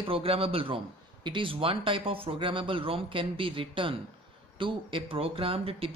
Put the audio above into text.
Programmable ROM. It is one type of programmable ROM can be written to a programmed.